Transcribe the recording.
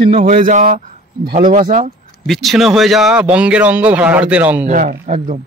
বিচ্ছিন্ন হয়ে যাওয়া ভালোবাসা, বিচ্ছিন্ন হয়ে যাওয়া বঙ্গের অঙ্গ, ভারতের অঙ্গ। হ্যাঁ একদম।